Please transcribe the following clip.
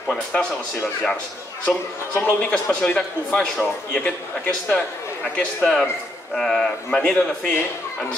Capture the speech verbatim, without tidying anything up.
Quan estàs a les seves llars. Som, som l'única especialitat que ho fa això, i aquest, aquesta, aquesta eh, manera de fer ens